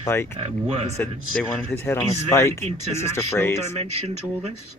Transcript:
Pike. Words. He said they wanted his head on a spike. Is there an It's just a phrase. Dimension to all this?